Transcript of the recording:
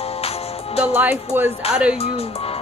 The life was out of you.